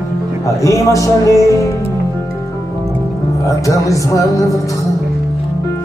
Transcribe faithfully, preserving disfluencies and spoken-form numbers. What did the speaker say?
האמא שלי. אתה מזמן לבדך.